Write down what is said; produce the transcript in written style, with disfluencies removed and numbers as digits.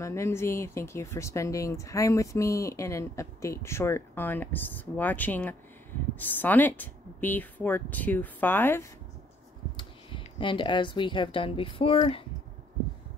Mimzy. Thank you for spending time with me in an update short on swatching Sonnet B425. And as we have done before,